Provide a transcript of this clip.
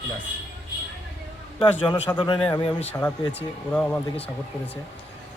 Plus জনসাধারণে আমি সাড়া পেয়েছি, ওরাও আমাদেরকে সাপোর্ট করেছে।